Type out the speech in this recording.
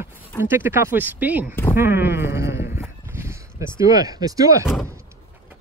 and take the car for a spin. Let's do it. Let's do it.